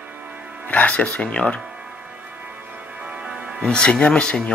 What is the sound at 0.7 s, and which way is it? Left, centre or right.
Speech, left.